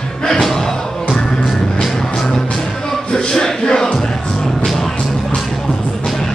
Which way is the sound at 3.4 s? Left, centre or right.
Left.